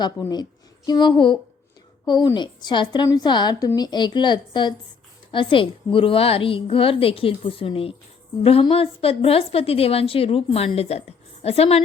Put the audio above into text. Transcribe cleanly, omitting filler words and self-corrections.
कापू नयेत किंवा होऊ नये. शास्त्रानुसार तुम्ही ऐकलंच असेल, गुरुवारी घर देखील पुसू नये. बृहस्पती देवांचे रूप मानलं जातं. असं मानलं.